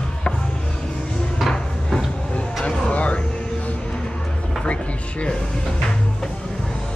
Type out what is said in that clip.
I'm sorry. Freaky shit.